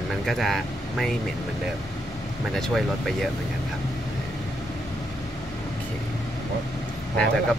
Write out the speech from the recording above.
มันก็จะไม่เหม็นเหมือนเดิม มันจะช่วยลดไปเยอะเหมือนกันครับ โอเค นะแต่ก็